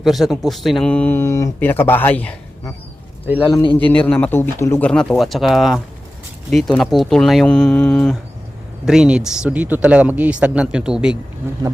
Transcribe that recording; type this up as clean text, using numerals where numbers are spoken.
Pero sa itong poste ng pinakabahay, no? Dahil alam ni engineer na matubig itong lugar na to at saka dito naputol na yung drainage. So dito talaga mag-i-stagnant yung tubig, no?